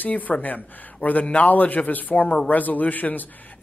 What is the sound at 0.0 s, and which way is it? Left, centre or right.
A man's voice, left.